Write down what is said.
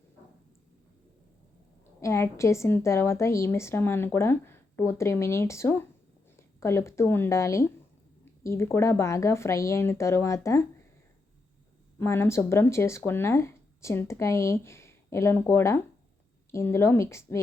Add చేసిన తర్వాత ఈ మిశ్రమాన్ని కూడా 2-3 మినిట్స్ కలుపుతూ ఉండాలి. ఇవి కూడా బాగా ఫ్రై అయిన తరువాత మనం శుభ్రం చేసుకున్న చింతకాయలను కూడా ఇందులో మిక్స్.